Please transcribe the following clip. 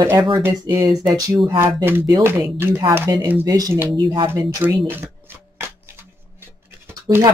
Whatever this is that you have been building, you have been envisioning, you have been dreaming. We have